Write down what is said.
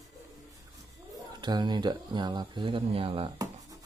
Padahal ini tidak nyala, biasanya kan nyala.